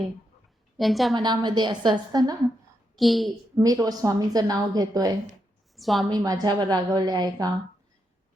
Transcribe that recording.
त्यांच्या मनामध्ये असं असतं ना की मी रोज स्वामीचं नाव घेतोय, स्वामी माझ्यावर रागवले आहे का?